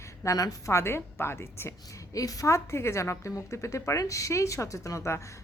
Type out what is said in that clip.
নানান ফাঁদে পা দিচ্ছে। এই ফাঁদ থেকে যেন আপনি মুক্তি পেতে পারেন সেই সচেতনতা।